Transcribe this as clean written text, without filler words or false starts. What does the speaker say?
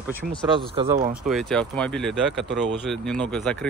Почему сразу сказал вам, что эти автомобили, да, которые уже немного закрыты.